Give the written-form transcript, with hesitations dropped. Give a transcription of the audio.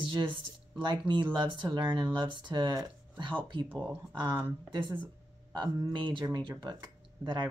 Just like me, loves to learn and loves to help people. This is a major, major book that I